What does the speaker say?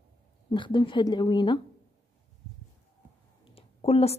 نخدم في هاد العوينة. كل.